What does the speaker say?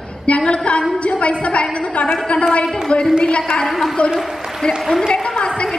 ഞങ്ങൾക്ക് 5 പൈസ ബാങ്കിൽ നിന്ന് കടമെടുക്കേണ്ടതായിട്ട് വരുന്നില്ല. കാരണം നമുക്കൊരു 1-2 മാസം.